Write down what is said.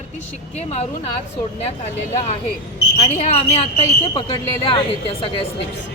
शिक्के मारून आत सोडण्यात आलेलं आहे आणि ह्या आम्ही आता इथे पकडलेल्या आहेत या सगळ्या स्लिप्स.